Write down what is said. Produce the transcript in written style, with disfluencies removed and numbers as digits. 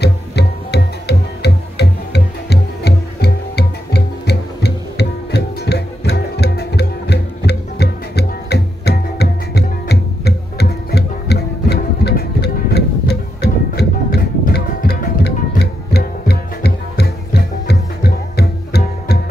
(no speech)